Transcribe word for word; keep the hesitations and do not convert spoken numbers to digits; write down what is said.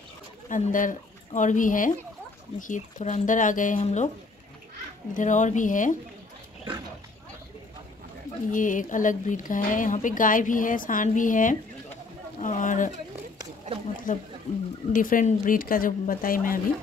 अंदर और भी है, देखिए थोड़ा अंदर आ गए हम लोग, इधर और भी है। ये एक अलग ब्रीड का है। यहाँ पे गाय भी है, सांड भी है और मतलब डिफरेंट ब्रीड का जो बताई मैं अभी।